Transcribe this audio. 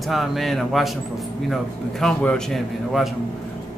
Time, man. I watched him, become world champion. I watched him.